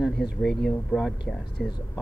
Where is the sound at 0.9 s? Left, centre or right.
Left.